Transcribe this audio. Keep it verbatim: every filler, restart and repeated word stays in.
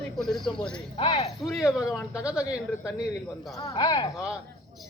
கொண்டிருக்கும் போது சூரிய பகவான் தகதக என்று தண்ணீரில் வந்தார். ஆஹா.